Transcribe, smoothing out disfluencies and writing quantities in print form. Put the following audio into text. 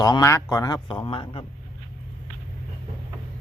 2 mark ก่อนนะครับ2 mark ครับ